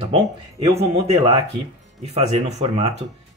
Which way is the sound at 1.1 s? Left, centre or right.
Right.